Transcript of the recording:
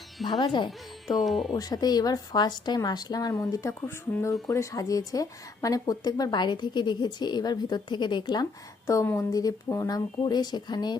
ভাবা যায়? তো ওর সাথে এবার ফার্স্ট টাইম আসলাম। আর মন্দিরটা খুব সুন্দর করে সাজিয়েছে, মানে প্রত্যেকবার বাইরে থেকে দেখেছি, এবার ভেতর থেকে দেখলাম। তো মন্দিরে প্রণাম করে সেখানে।